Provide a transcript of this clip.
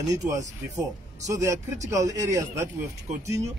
It was before. So there are critical areas that we have to continue.